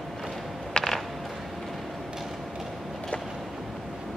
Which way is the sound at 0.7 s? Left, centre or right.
Left.